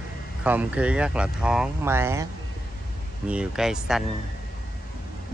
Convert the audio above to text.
Không khí rất là thoáng mát, nhiều cây xanh.